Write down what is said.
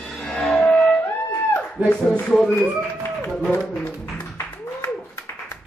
Next song is called.